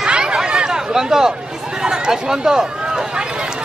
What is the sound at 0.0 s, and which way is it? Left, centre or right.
Chatter, right.